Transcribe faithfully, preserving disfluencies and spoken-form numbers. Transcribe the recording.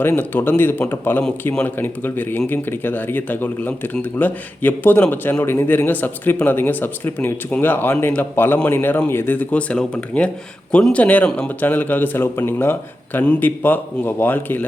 இன்னும் தொடர்ந்து இது போன்ற பல முக்கியமான கணிப்புகள், வேறு எங்கேயும் கிடைக்காத அரிய தகவல்கள்லாம் தெரிந்து கொள்ள எப்போதும் நம்ம சேனலோட இணைந்தே இருங்க. சப்ஸ்கிரைப் பண்ணாதீங்க, சப்ஸ்கிரைப் பண்ணி வச்சுக்கோங்க. ஆன்லைனில் பல மணி நேரம் எது எதுக்கோ செலவு பண்ணுறீங்க. கொஞ்ச நேரம் நம்ம சேனலுக்காக செலவு பண்ணிங்கன்னா கண்டிப்பாக உங்கள் வாழ்க்கையில்.